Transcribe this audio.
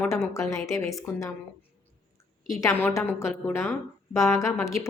Tomato ముక్కలను అయితే వేసుకుందాము. ఈ టమోటా ముక్కలు కూడా బాగా మగ్గిపో.